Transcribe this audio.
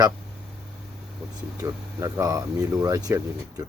ครับ ครบ4จุด แล้วก็มีรูร้อยเชือกอีก1จุด